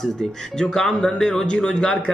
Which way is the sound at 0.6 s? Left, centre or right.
Left.